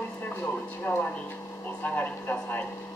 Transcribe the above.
い線の内側にお下がりください。